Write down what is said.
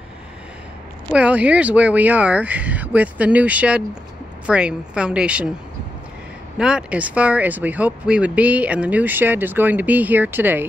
Well, here's where we are with the new shed frame foundation. Not as far as we hoped we would be, and the new shed is going to be here today.